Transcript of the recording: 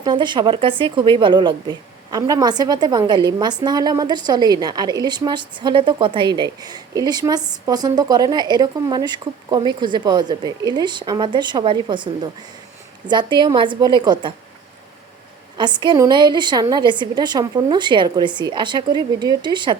আপনাদের সবার কাছে খুবই ভালো লাগবে। আমরা মাছে ভাতে বাঙালি, মাছ না হলে আমাদের চলেই না। আর ইলিশ মাছ হলে তো কথাই নাই। ইলিশ মাছ পছন্দ করে না এরকম মানুষ খুব কমই খুঁজে পাওয়া যাবে। ইলিশ আমাদের সবারই পছন্দ, জাতীয় মাছ বলে কথা। আজকে নুনা ইলিশ রান্নার রেসিপিটা সম্পূর্ণ শেয়ার করেছি। আশা করি ভিডিওটির সাথে।